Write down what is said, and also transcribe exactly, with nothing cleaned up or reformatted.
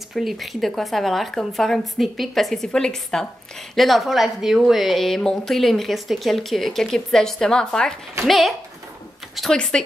Petit peu les prix de quoi ça avait l'air, comme faire un petit sneak peek parce que c'est pas l'excitant. Là, dans le fond, la vidéo est montée, là, il me reste quelques, quelques petits ajustements à faire, mais je suis trop excitée.